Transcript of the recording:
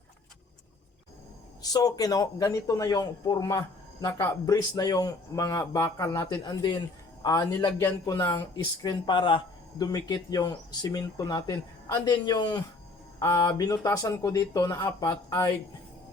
So okay no, ganito na yung forma, naka-brace na yung mga bakal natin, and then nilagyan ko ng screen para dumikit yung simento natin. And then yung binutasan ko dito na apat ay